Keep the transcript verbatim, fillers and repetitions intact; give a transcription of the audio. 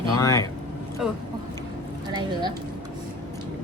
น้อย เออ อะไรเหลือ